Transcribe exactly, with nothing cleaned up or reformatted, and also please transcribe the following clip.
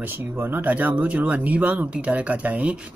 မရှိဘူးပေါ့နော်။ဒါကြောင့်မလို့ကျွန်တော်တို့ကနည်းပေါင်းစုံသိထားတဲ့အခါကျရင်